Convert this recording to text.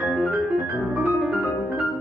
(no speech)